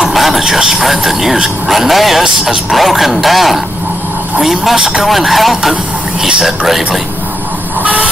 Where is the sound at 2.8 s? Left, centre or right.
Centre.